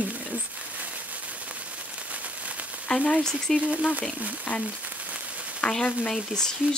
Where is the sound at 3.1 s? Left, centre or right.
Centre.